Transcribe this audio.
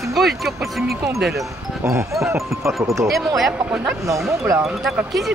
すごいチョコ染み込んでる。なるほど。でもやっぱこれなんていうの、モンブランなんか生地。